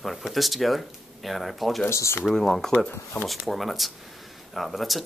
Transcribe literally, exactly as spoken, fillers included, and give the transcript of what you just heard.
I'm gonna put this together, and I apologize, this is a really long clip, almost four minutes. Uh, but that's it.